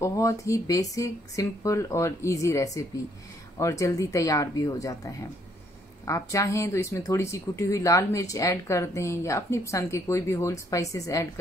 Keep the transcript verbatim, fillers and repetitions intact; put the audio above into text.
बहुत ही basic, simple और easy recipe और जल्दी तैयार भी हो जाता है। आप चाहें तो इसमें थोड़ी सी कुटी हुई लाल मिर्च ऐड कर दें या अपनी पसंद के कोई भी whole spices add.